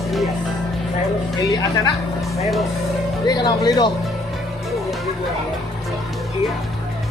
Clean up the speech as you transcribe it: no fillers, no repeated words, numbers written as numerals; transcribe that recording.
Elias. Cyrus. Eli asa na? Cyrus. Di ka na apelyido. Iya.